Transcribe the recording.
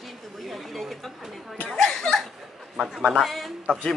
Từ bữa giờ chỉ để chụp tấm hình này thôi đó. Mà tập gym.